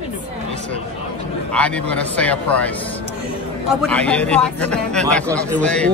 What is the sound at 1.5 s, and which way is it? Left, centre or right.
Speech, centre.